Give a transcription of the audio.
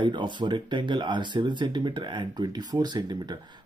Of a rectangle are 7 cm and 24 cm.